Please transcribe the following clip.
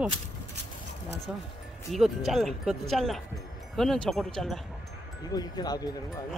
나서 이것도 잘라. 그것도 잘라. 그거는 저거로 잘라. 이거 이렇게 놔둬야 되는 거 아니야?